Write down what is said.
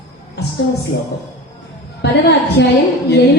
అష్టమ శ్లోకం. 10వ అధ్యాయం.